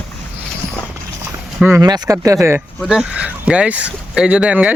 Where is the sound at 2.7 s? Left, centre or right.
Centre.